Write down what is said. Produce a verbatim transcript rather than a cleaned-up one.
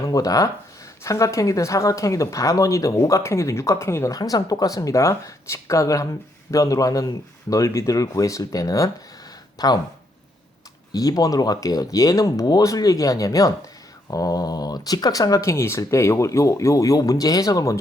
거다. 삼각형이든 사각형이든 반원이든 오각형이든 육각형이든 항상 똑같습니다. 직각을 한 변으로 하는 넓이들을 구했을 때는. 다음 이 번으로 갈게요. 얘는 무엇을 얘기하냐면 어, 직각삼각형이 있을 때 요걸 요 요 요 문제 해석을 먼저.